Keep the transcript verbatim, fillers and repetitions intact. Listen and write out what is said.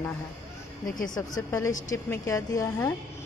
है। देखिए, सबसे पहले स्टेप में क्या दिया है।